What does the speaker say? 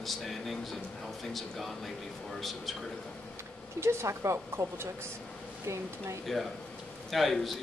The standings and how things have gone lately for us, it was critical. Can you just talk about Kovalchuk's game tonight? Yeah, he was.